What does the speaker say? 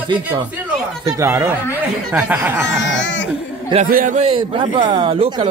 Francisco. Sí, claro. La suya, pues, papá, Lucas.